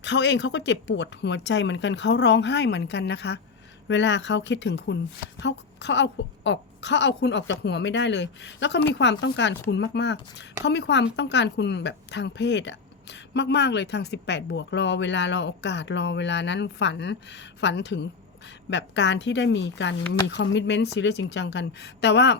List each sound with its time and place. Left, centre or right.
0.0 s a woman's voice: left